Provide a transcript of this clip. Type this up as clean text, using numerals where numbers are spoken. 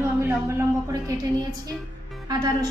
আমি লম্বা লম্বা করে কেটে নিয়েছি। আদা।